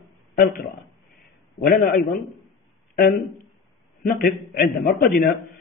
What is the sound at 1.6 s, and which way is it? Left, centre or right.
Music, left.